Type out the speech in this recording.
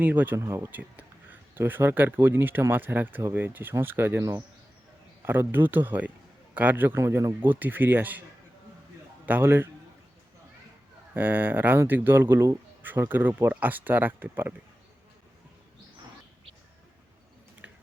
নির্বাচন হওয়া উচিত। তবে সরকারকে ওই জিনিসটা মাথায় রাখতে হবে যে সংস্কার যেন আরও দ্রুত হয়, কার্যক্রমে যেন গতি ফিরে আসে। তাহলে রাজনৈতিক দলগুলো সরকারের উপর আস্থা রাখতে পারবে।